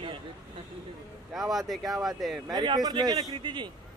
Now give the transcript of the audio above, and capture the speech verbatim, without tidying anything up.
क्या बात है, क्या बात है। मैरी यहाँ पर देखिए ना क्रिसमस। कृति जी।